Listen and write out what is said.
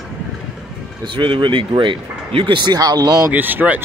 It's really, really great. You can see how long it stretched.